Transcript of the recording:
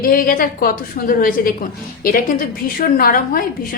হয়ে গেছে আর কত সুন্দর হয়েছে দেখুন। এটা কিন্তু ভীষণ নরম হয়, ভীষণ।